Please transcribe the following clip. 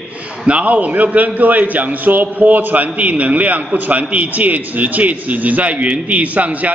然后我们又跟各位讲说，波传递能量，不传递介质，介质只在原地上下。